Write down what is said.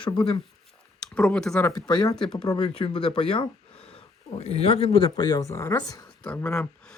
Що будемо пробувати зараз підпаяти, попробуємо, чи він буде паяв. Ой, і як він буде паяв зараз. Так, беремо.